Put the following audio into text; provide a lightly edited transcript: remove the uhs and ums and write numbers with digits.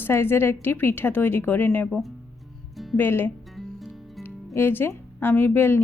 সাইজের একটি পিঠা তৈরি করে নেব বেলে। এই যে আমি বেল।